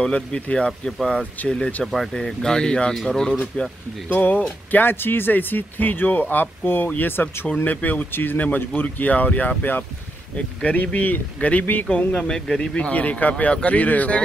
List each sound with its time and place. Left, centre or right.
0.0 s speech: centre
0.7 s speech: centre
1.4 s speech: left
2.1 s speech: centre
4.1 s speech: left
7.5 s speech: left
12.1 s speech: centre
12.7 s speech: left